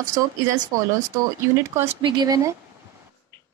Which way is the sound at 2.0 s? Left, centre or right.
Right.